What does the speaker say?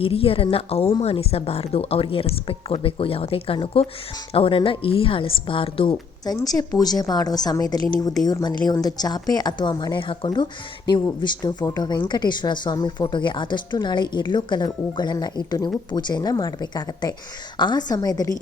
ಹಿರಿಯರನ್ನು ಅವಮಾನಿಸಬಾರ್ದು, ಅವರಿಗೆ ರೆಸ್ಪೆಕ್ಟ್ ಕೊಡಬೇಕು, ಯಾವುದೇ ಕಾರಣಕ್ಕೂ ಅವರನ್ನು ಹೀಯಾಳಿಸಬಾರ್ದು. ಸಂಜೆ ಪೂಜೆ ಮಾಡೋ ಸಮಯದಲ್ಲಿ ನೀವು ದೇವ್ರ ಮನೇಲಿ ಒಂದು ಚಾಪೆ ಅಥವಾ ಮಣೆ ಹಾಕ್ಕೊಂಡು ನೀವು ವಿಷ್ಣು ಫೋಟೋ, ವೆಂಕಟೇಶ್ವರ ಸ್ವಾಮಿ ಫೋಟೋಗೆ ಆದಷ್ಟು ನಾಳೆ ಯೆಲ್ಲೋ ಕಲರ್ ಹೂಗಳನ್ನು ಇಟ್ಟು ನೀವು ಪೂಜೆಯನ್ನು ಮಾಡಬೇಕಾಗತ್ತೆ. ಆ ಸಮಯದಲ್ಲಿ.